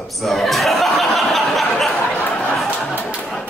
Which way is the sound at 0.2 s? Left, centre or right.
Centre.